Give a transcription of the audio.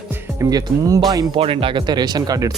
ನಿಮಗೆ ತುಂಬ ಇಂಪಾರ್ಟೆಂಟ್ ಆಗುತ್ತೆ ರೇಷನ್ ಕಾರ್ಡ್.